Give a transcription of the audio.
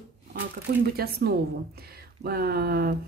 Какую-нибудь основу.